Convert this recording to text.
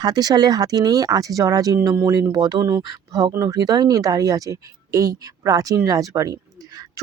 হাতিশালে হাতি নেই, আছে জরাজীর্ণ মলিন বদন ও ভগ্ন হৃদয় নিয়ে দাঁড়িয়ে আছে এই প্রাচীন রাজবাড়ি।